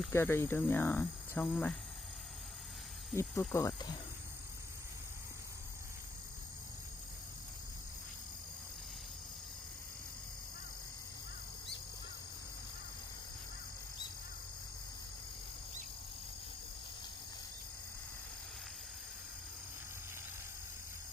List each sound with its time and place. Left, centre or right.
0.1 s speech: centre
3.2 s speech: centre